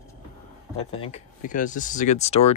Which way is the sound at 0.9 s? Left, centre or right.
Centre.